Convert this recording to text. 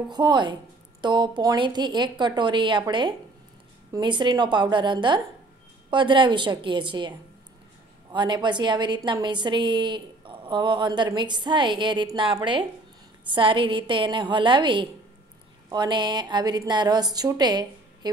હોય તો પોણીથી એક કટોરી આપણે મિશ્રીનો પાવડર અંદર પધરાવી શકીએ છીએ. અને પછી આવી રીતના મિશ્રી અંદર મિક્સ થાય એ રીતના આપણે સારી રીતે એને હલાવી અને આવી રીતના રસ છૂટે.